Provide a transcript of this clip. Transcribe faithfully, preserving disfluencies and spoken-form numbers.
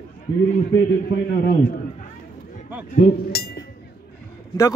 Beginning third and final round. Box.